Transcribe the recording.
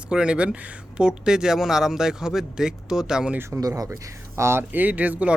করে নেবেন। পরতে যেমন আরামদায়ক হবে, দেখতেও তেমনই সুন্দর হবে। আর এই ড্রেসগুলো।